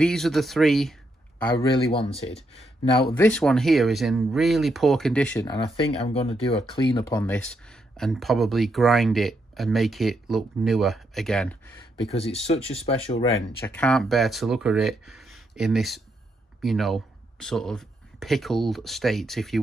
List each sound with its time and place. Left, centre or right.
0.0 s speech: centre
1.9 s speech: centre
3.3 s speech: centre
5.7 s speech: centre
12.1 s speech: left
13.7 s speech: centre